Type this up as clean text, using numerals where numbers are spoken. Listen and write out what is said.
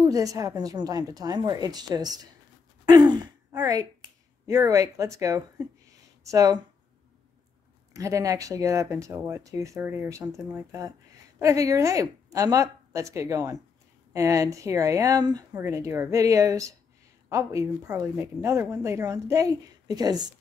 This happens from time to time where it's just, all right, you're awake, let's go. So I didn't actually get up until, what, 2:30 or something like that. But I figured, hey, I'm up, let's get going. And here I am. We're going to do our videos. I'll even probably make another one later on today because